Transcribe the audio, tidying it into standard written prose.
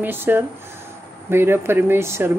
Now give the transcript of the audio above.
परमेश्वर, मेरा परमेश्वर।